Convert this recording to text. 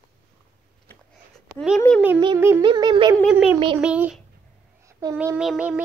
Me, me, me, me, me, me, me, me, me, me, me, me. Me, me, me, me, me.